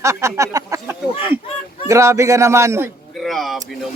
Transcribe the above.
Grabe ka naman. Grabe naman.